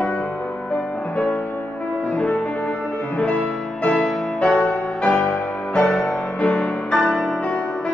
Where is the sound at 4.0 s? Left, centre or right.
Centre.